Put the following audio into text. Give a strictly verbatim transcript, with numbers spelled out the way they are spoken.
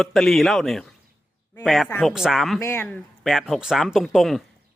อตเตอรี่เล่าเนี่ย แปดหกสาม แม่น แปดหกสามตรง